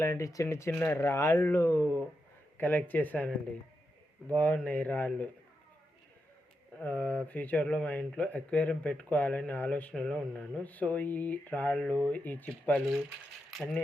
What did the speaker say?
ఇలాంటి చిన్న చిన్న రాళ్ళు కలెక్ట్ చేశానండి. బాగున్నాయి రాళ్ళు. ఫ్యూచర్లో మా ఇంట్లో అక్వేరియం పెట్టుకోవాలని ఆలోచనలో ఉన్నాను. సో ఈ రాళ్ళు, ఈ చిప్పలు అన్నీ.